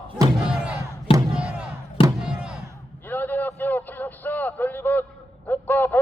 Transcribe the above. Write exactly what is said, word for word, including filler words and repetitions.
인하대학교 기숙사 건립은 국가.